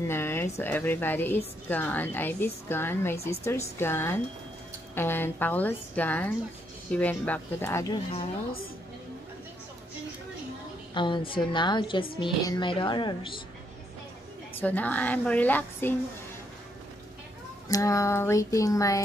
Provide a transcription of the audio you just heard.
So everybody is gone. Ivy's gone. My sister's gone. And Paula's gone. She went back to the other house. And so now just me and my daughters. So now I'm relaxing. Waiting my